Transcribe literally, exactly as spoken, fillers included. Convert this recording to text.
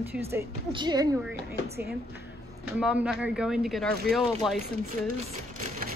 Tuesday, January nineteenth. My mom and I are going to get our real licenses.